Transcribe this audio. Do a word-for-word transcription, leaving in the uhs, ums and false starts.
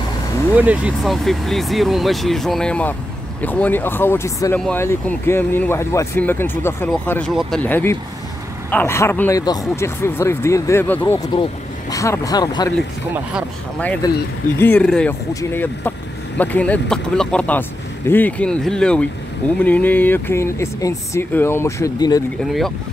وأنا جيت ça me fait plaisir وماشي j'en ai marre. اخواني اخواتي، السلام عليكم كاملين واحد واحد فيما كنتو داخل وخارج الوطن الحبيب. الحرب نايضه خوتي، خفيف ظريف ديال دابا دروك دروك. الحرب الحرب الحرب اللي قلت لكم، الحرب نايض الكير يا خوتي. هنايا الدق ما كاين الدق بلا قرطاس. هي كاين الهلاوي ومن هنايا كاين ال SNCE، هما شادين هاد الأنوية.